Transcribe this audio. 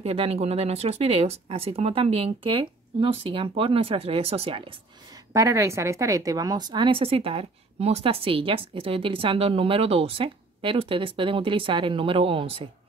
Pierdan ninguno de nuestros videos, así como también que nos sigan por nuestras redes sociales. Para realizar este arete vamos a necesitar mostacillas. Estoy utilizando el número 12, pero ustedes pueden utilizar el número 11.